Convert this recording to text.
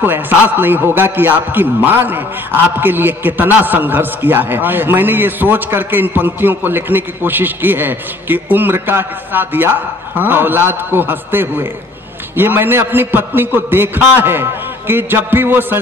एहसास नहीं होगा कि आपकी माँ ने आपके लिए कितना संघर्ष किया है। मैंने ये सोच करके इन पंक्तियों को लिखने की कोशिश की है कि उम्र का हिस्सा दिया औलाद को हंसते हुए। ये मैंने अपनी पत्नी को देखा है कि जब भी वो।